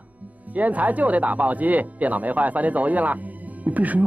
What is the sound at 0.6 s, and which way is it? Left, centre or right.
Speech, right.